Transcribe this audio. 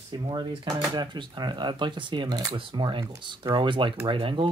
See more of these kind of adapters. I'd like to see them with some more angles. They're always like right angles.